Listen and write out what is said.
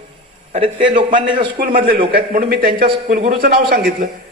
अरे, ते लोकमान्याच्या स्कूलमधले लोक आहेत म्हणून मी त्यांच्या कुलगुरूचं नाव सांगितलं.